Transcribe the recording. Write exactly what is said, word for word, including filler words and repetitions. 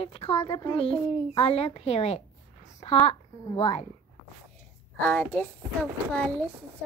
It's called the police on the parents. Part one. Uh, this is so fun. This is so.